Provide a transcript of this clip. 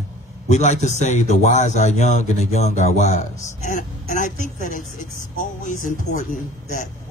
We like to say the wise are young and the young are wise. And I think that it's always important that.